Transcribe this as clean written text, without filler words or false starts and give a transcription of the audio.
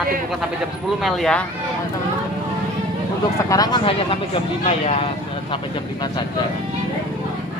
Nanti buka sampai jam 10 Mel ya. Untuk sekarang kan hanya sampai jam 5 ya, sampai jam 5 saja.